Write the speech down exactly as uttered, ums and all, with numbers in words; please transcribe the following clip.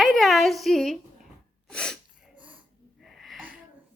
হাসি।